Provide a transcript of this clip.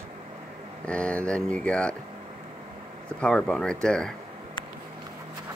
And then you got the power button right there.